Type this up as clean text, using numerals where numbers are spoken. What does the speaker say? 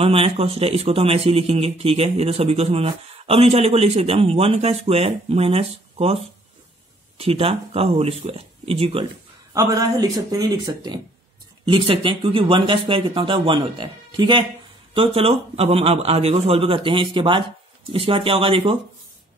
Minus cos theta, इसको तो हम ऐसे ही लिखेंगे, ठीक है, ये तो सभी को समझना। अब नीचे वाले को लिख सकते हैं हम 1 का square minus cos theta का whole square is equal to. अब बता ऐसे लिख सकते हैं, नहीं लिख सकते हैं, लिख सकते हैं, क्योंकि 1 का स्क्वायर कितना होता है, 1 होता है, ठीक है। तो चलो अब हम अब आगे को सॉल्व करते हैं। इसके बाद क्या होगा देखो,